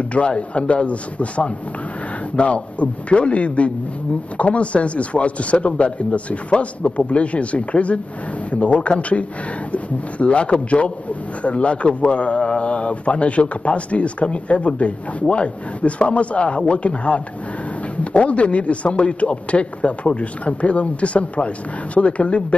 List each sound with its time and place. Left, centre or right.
0.1 s a man's voice: left